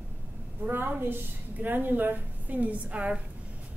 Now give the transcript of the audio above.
Brownish granular thingies are